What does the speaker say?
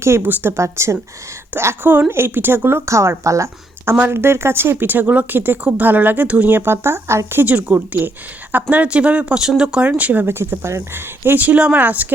খেয়ে বুঝতে পারছেন। তো এখন এই পিঠাগুলো খাওয়ার পালা। আমাদের কাছে এই পিঠাগুলো খেতে খুব ভালো লাগে ধনিয়া পাতা আর খেজুর গুড় দিয়ে। আপনারা যেভাবে পছন্দ করেন সেভাবে খেতে পারেন। এই ছিল আমার আজকে।